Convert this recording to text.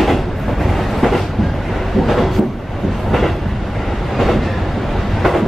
(no speech)